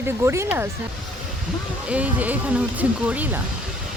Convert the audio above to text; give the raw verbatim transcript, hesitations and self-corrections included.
Gorilla আছে, এই যে এখানে হচ্ছে গরিলা।